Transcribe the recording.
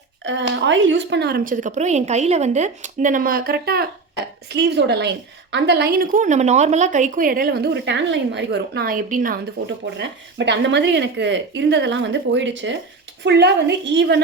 Oil use பண்ண ஆரம்பிச்சதுக்கப்புறம் என் கையில் வந்து இந்த நம்ம கரெக்டாக ஸ்லீவ்ஸோட லைன், அந்த லைனுக்கும் நம்ம நார்மலாக கைக்கும் இடையில வந்து ஒரு டேன் லைன் மாதிரி வரும். நான் எப்படின்னு நான் வந்து ஃபோட்டோ போடுறேன். பட் அந்த மாதிரி எனக்கு இருந்ததெல்லாம் வந்து போயிடுச்சு. ஃபுல்லாக வந்து ஈவனாக.